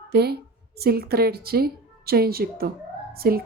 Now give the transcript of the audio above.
ते silk थ्रेडची chain शिकतो. Silk.